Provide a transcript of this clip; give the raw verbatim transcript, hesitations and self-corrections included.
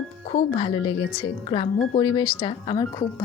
খুব ভালো লেগেছে। গ্রাম্য পরিবেশটা আমার খুব।